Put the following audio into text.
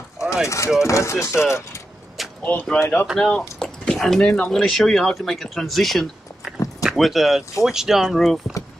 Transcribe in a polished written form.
Alright, so I got this all dried up now, and then I'm going to show you how to make a transition with a torch down roof.